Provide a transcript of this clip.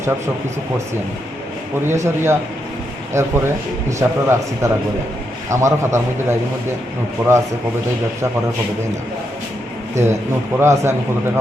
হিসাব সব কিছু করছি আমি, করিয়া সারিয়া এরপরে হিসাবটা রাখছি তারা করে। আমারও খাতার মধ্যে, ডায়েরির মধ্যে নোট করা আছে কবে তাই ব্যবসা করে, কবে তাই না। তে নোট করা আছে আমি কত টাকা।